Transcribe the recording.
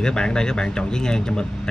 Các bạn đây các bạn chọn giấy ngang cho mình.